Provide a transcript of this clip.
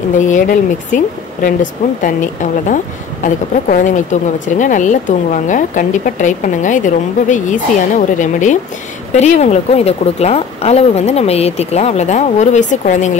இந்த ஏடல் mixing 2 spoon தண்ணி, அவ்வளோதான். அதுக்கப்புறம் குழந்தைங்களை தூங்க வச்சுருங்க, நல்லா தூங்குவாங்க. கண்டிப்பாக ட்ரை பண்ணுங்கள். இது ரொம்பவே ஈஸியான ஒரு ரெமெடி. பெரியவங்களுக்கும் இதை கொடுக்கலாம். அளவு வந்து நம்ம ஏற்றிக்கலாம், அவ்வளோதான். ஒரு வயசு குழந்தைங்களுக்கு.